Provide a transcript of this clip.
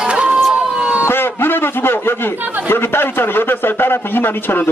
그 민호도 주고 여기 딸 있잖아요. 8살 딸한테 22,000원도.